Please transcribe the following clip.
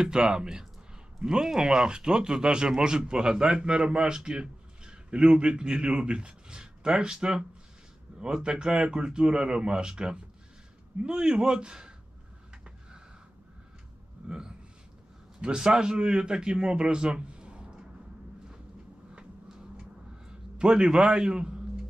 Цветами. Ну, а кто-то даже может погадать на ромашке, любит, не любит. Так что вот такая культура ромашка. Ну и вот высаживаю ее таким образом, поливаю.